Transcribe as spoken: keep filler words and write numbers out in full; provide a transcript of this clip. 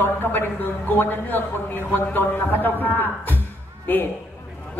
นเข้าไปในเมืองกลัวจะเลือกคนมีคนจนนะพระเจ้าค่ะ นี่